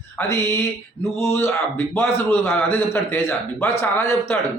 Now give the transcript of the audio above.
అది నువ్వు big boss అదే చెప్తాడు తేజ, బిగ్ బాస్ చాలా చెప్తాడు.